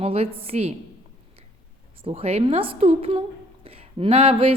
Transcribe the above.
Молодці. Слухаємо наступну.